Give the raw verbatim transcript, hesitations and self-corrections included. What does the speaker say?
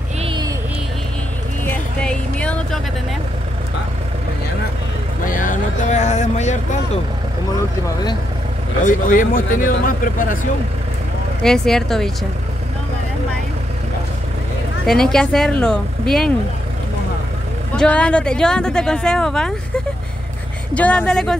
Y, y, y, y, y, este, y miedo no tengo que tener. Ah, mañana, mañana no te vayas a desmayar tanto como la última vez. Hoy, hoy hemos tenido más preparación. Es cierto, bicho. No me desmayo. Tenés que hacerlo bien. Yo dándote, yo dándote consejo, ¿va? Yo dándole consejo.